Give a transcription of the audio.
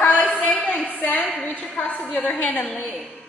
Carly, same thing. Send, reach across to the other hand and lead.